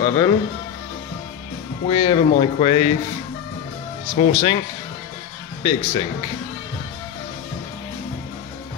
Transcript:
Oven. We have a microwave, small sink, big sink.